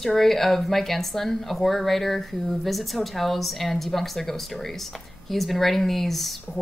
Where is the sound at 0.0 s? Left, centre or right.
Centre.